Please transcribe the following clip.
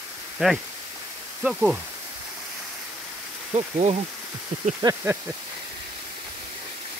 Ai, socorro. Socorro.